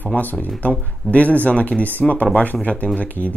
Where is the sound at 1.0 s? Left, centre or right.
Left.